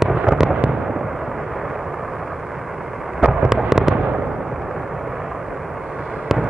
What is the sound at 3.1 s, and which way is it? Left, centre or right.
Fireworks, centre.